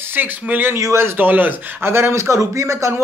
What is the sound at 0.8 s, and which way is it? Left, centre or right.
Speech, right.